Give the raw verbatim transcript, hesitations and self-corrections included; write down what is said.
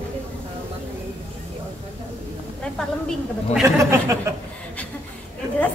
Lempar lembing kebetulan. Yang jelas.